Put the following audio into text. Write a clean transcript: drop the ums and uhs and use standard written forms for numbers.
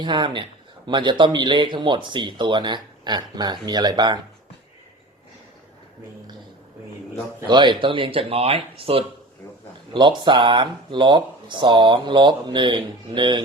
ห้ามเนี่ย มันจะต้องมีเลขทั้งหมด 4 ตัวนะ อ่ะ มา มีอะไรบ้าง มีหนึ่งมีลบ เฮ้ย ต้องเรียงจากน้อยสุด -3 -2 -1 1